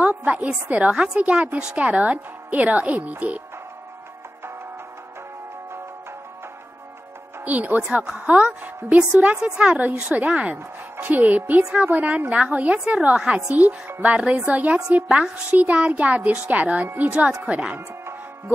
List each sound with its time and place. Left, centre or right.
0.0 s a woman's voice: right
7.4 s speech: right
7.8 s speech: centre
9.6 s a woman's voice: right